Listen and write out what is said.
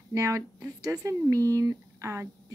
Now, this doesn't mean